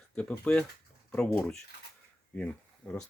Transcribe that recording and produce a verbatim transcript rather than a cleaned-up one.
К П П праворуч він.